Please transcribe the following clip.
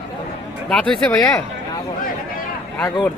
দাঁত হয়েছে ভাইয়া? আগর।